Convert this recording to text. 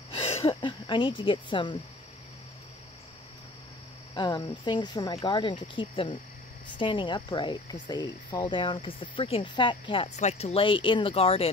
I need to get some things for my garden to keep them standing upright because they fall down, because the freaking fat cats like to lay in the garden.